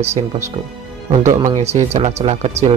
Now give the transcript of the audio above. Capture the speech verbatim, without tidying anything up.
Resin bosku, untuk mengisi celah-celah kecil.